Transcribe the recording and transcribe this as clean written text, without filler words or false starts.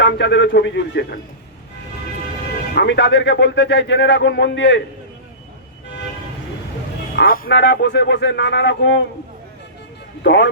রামচাঁদেরও ছবি ঝুলছে এখানে। আমি তাদেরকে বলতে চাই, জেনে রাখুন মন দিয়ে, আপনারা বসে বসে নানা রকম ধর্ম।